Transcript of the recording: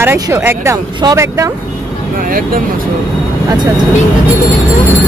250 একদম, সব একদম? না, একদম না সব। আচ্ছা আচ্ছা।